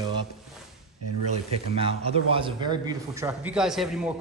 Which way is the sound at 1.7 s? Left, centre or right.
Centre.